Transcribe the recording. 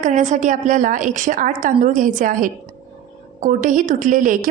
करण्यासाठी आपल्याला 108 तांदूळ घ्यायचे आहेत. कोठेही तुटलेले.